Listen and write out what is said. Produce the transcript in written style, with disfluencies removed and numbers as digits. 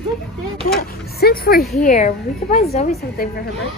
Since we're here, we could buy Zoe something for her birthday.